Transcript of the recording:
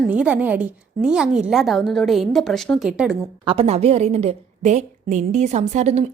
നീ തന്നെ അടി, നീ അങ്ങ് ഇല്ലാതാവുന്നതോടെ എന്റെ പ്രശ്നം കെട്ടടങ്ങും. അപ്പൊ നവ്യ പറയുന്നുണ്ട്, ദേ നിന്റെ ഈ സംസാരമൊന്നും